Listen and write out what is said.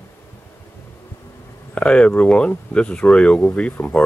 Hi everyone, this is Ray Ogilvie from